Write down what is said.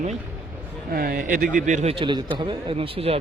এদিক দিয়ে বের হয়ে চলে যেতে হবে একদম সোজা।